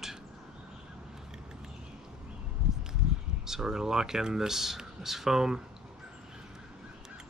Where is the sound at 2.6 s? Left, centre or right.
Centre.